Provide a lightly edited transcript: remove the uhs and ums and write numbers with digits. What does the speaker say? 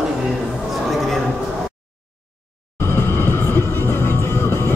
Alegria, né? Só alegria, né?